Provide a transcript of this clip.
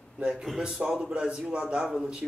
Né, que o pessoal do Brasil lá dava no time.